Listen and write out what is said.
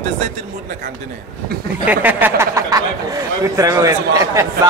انت إزاي ترمي ودنك عندنا هنا؟ ترمي.